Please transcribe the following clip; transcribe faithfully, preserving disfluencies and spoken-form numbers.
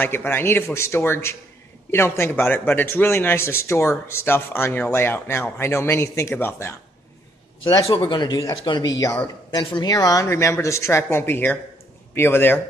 Like it, but I need it for storage. You don't think about it, but it's really nice to store stuff on your layout. Now, I know many think about that. So that's what we're gonna do. That's gonna be yard. Then from here on, remember this track won't be here. Be over there.